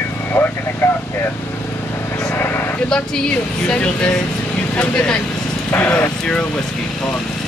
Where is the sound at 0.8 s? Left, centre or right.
Left.